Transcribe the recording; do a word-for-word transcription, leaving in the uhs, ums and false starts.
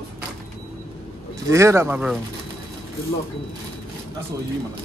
Did you hear that, my bro? Good luck. That's all you, man.